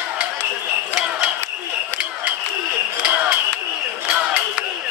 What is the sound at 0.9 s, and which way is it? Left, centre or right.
Mechanisms, centre.